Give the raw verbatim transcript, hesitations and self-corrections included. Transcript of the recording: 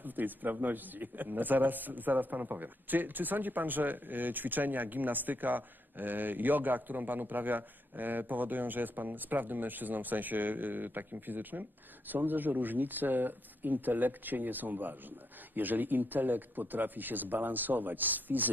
W tej sprawności. No zaraz, zaraz panu powiem. Czy, czy sądzi pan, że y, ćwiczenia, gimnastyka, y, joga, którą pan uprawia, y, powodują, że jest pan sprawnym mężczyzną w sensie y, takim fizycznym? Sądzę, że różnice w intelekcie nie są ważne. Jeżeli intelekt potrafi się zbalansować z fizyką,